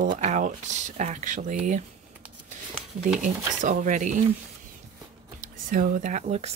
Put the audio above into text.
Out actually the inks already. So that looks